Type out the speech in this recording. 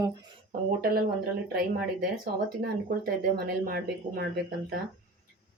ಹೋಟೆಲಲ್ಲಿ ಒಂದರಲ್ಲಿ ಟ್ರೈ ಮಾಡಿದ್ದೆ. ಸೊ ಅವತ್ತಿನ ಅಂದ್ಕೊಳ್ತಾ ಇದ್ದೆ ಮನೇಲಿ ಮಾಡಬೇಕು ಮಾಡಬೇಕಂತ.